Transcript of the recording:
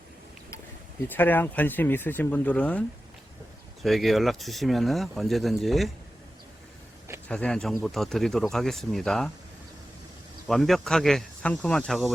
이 차량 관심 있으신 분들은 저에게 연락 주시면은 언제든지 자세한 정보 더 드리도록 하겠습니다. 완벽하게 상품화 작업을.